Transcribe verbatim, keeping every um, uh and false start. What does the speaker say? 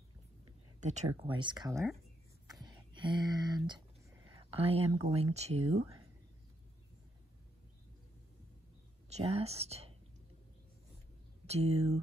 The turquoise color. And I am going to just do